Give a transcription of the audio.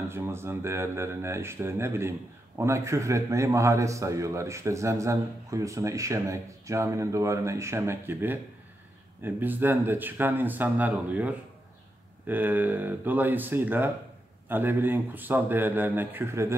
İnancımızın değerlerine, işte ne bileyim ona küfretmeyi maharet sayıyorlar. İşte zemzem kuyusuna işemek, caminin duvarına işemek gibi bizden de çıkan insanlar oluyor. Dolayısıyla Aleviliğin kutsal değerlerine küfrederek